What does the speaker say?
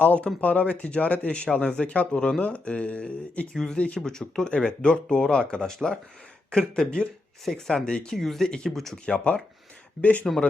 Altın para ve ticaret eşyalarının zekat oranı %2,5'tur. Evet, 4 doğru arkadaşlar. 40'ta 1, 80'de 2, %2,5 yapar. 5 numara.